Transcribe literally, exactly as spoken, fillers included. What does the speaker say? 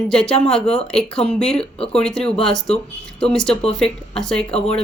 ज्याच्या मागं एक खंबीर कोणीतरी उभा असतो तो मिस्टर परफेक्ट असा एक अवॉर्ड.